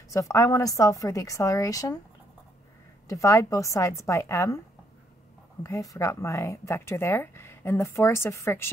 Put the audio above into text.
So if I want to solve for the acceleration, divide both sides by m. Okay, I forgot my vector there. And the force of friction